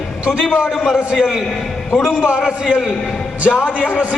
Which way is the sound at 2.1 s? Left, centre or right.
Right.